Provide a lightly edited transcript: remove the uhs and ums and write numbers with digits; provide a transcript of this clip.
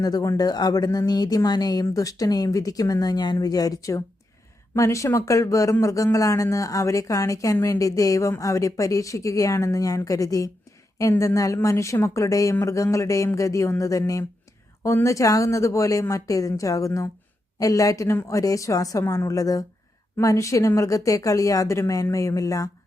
എന്നതുകൊണ്ട് അവിടുന്ന് നീതിമാനെയും ദുഷ്ടനെയും വിധിക്കുമെന്ന് ഞാൻ വിചാരിച്ചു. മനുഷ്യമക്കൾ വെറും മൃഗങ്ങളാണെന്ന് അവരെ കാണിക്കാൻ വേണ്ടി ദൈവം അവരെ പരീക്ഷിക്കുകയാണെന്ന് ഞാൻ കരുതി. എന്തെന്നാൽ മനുഷ്യമക്കളുടെയും മൃഗങ്ങളുടെയും ഗതി ഒന്നു തന്നെ. ഒന്ന് ചാകുന്നതുപോലെ മറ്റേതും ചാകുന്നു. എല്ലാറ്റിനും ഒരേ ശ്വാസമാണുള്ളത്. മനുഷ്യന് മൃഗത്തേക്കാൾ യാതൊരു മേന്മയുമില്ല.